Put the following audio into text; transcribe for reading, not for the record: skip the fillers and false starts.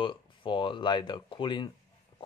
For like the cooling.